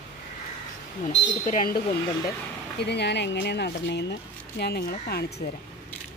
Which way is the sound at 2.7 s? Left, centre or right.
Left.